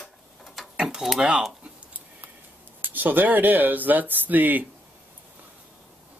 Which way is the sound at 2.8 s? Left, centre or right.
Right.